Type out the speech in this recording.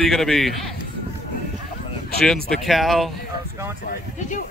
You gonna be? Jim's the cow. Did you?